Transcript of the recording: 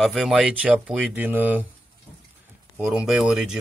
Avem aici pui din porumbei original.